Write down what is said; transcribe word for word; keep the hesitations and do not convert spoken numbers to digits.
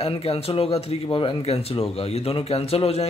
N cancel होगा, three की power N cancel होगा, ये दोनों कैंसिल हो जाएंगे।